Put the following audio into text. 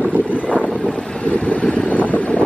(no speech)